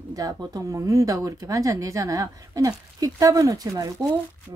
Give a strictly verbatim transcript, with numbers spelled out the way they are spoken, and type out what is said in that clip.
이제 보통 먹는다고 이렇게 반찬 내잖아요. 그냥 휙 담아 놓지 말고.